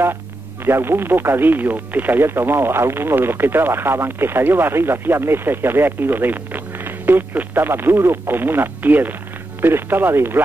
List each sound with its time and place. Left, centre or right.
0.7 s speech: right